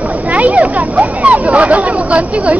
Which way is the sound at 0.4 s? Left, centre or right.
Right.